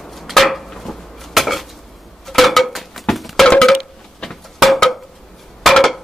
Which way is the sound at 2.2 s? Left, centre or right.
Centre.